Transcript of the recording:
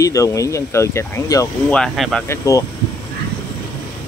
Đường Nguyễn Văn Cừ chạy thẳng vô cũng qua hai ba cái cua.